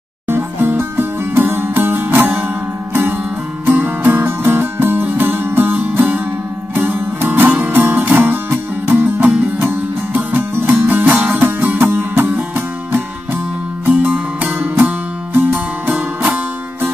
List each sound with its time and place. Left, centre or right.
0.3 s music: right
3.6 s music: right
11.4 s music: right
14.0 s music: right
15.3 s music: right